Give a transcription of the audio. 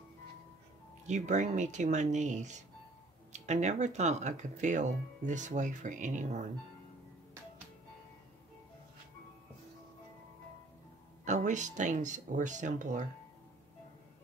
You bring me to my knees. I never thought I could feel this way for anyone. I wish things were simpler.